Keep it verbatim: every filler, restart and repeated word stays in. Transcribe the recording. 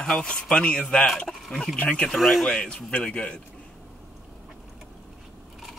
How funny is that? When you drink it the right way, it's really good.